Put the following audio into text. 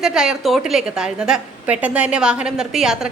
Tyre തോട്ടിലേക്ക് താഴ്ന്നത്. പെട്ടെന്ന് തന്നെ വാഹനം നിർത്തി യാത്ര.